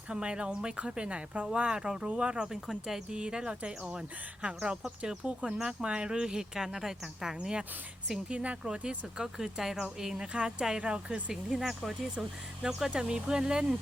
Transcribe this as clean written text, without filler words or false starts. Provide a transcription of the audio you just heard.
ทำไมเราไม่ค่อยไปไหน เพราะว่าเรารู้ว่าเราเป็นคนใจดีและเราใจอ่อน หากเราพบเจอผู้คนมากมายหรือเหตุการณ์อะไรต่างๆ เนี่ยสิ่งที่น่ากลัวที่สุดก็คือใจเราเองนะคะ ใจเราคือสิ่งที่น่ากลัวที่สุด แล้วก็จะมีเพื่อนเล่น